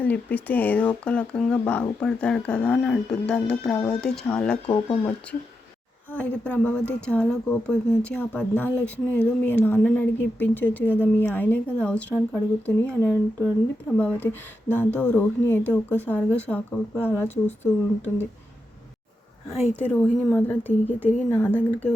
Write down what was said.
ఇప్పిస్తే ఏదో ఒక రకంగా బాగుపడతాడు కదా అని అంటుంది. దాంతో ప్రభావతి చాలా కోపం వచ్చి ఆ 14 లక్షలు ఏదో మీ నాన్నని అడిగి ఇప్పించవచ్చు కదా, మీ ఆయనే కదా అవసరానికి అడుగుతుంది అని అంటుంది ప్రభావతి. దాంతో రోహిణి అయితే ఒక్కసారిగా షాక్ అయిపోయి అలా చూస్తూ ఉంటుంది. అయితే రోహిణి మాత్రం తిరిగి తిరిగి నా దగ్గరికి.